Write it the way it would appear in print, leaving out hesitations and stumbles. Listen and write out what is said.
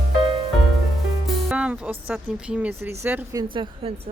Byłam w ostatnim filmie z Reserved, więc zachęcam.